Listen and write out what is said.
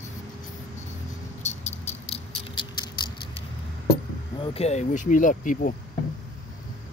Okay, wish me luck, people.